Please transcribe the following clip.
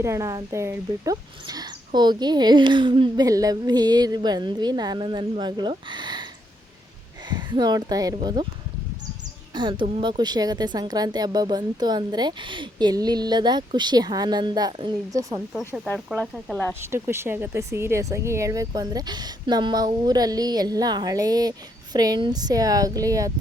ಬೀರೋಣ ಅಂತ ಹೇಳ್ಬಿಟ್ಟು ಹೋಗಿ ಎಳ್ಳು ಬೆಲ್ಲ ಬೀರಿ ಬಂದ್ವಿ ನಾನು ನನ್ನ ಮಗಳು. ನೋಡ್ತಾ ಇರ್ಬೋದು, ತುಂಬ ಖುಷಿಯಾಗುತ್ತೆ. ಸಂಕ್ರಾಂತಿ ಹಬ್ಬ ಬಂತು ಅಂದರೆ ಎಲ್ಲಿಲ್ಲದ ಖುಷಿ, ಆನಂದ, ನಿಜ ಸಂತೋಷ ತಡ್ಕೊಳಕ್ಕಾಗಲ್ಲ, ಅಷ್ಟು ಖುಷಿಯಾಗುತ್ತೆ. ಸೀರಿಯಸ್ಸಾಗಿ ಹೇಳಬೇಕು ಅಂದರೆ ನಮ್ಮ ಊರಲ್ಲಿ ಎಲ್ಲ ಹಳೇ ಫ್ರೆಂಡ್ಸೇ ಆಗಲಿ.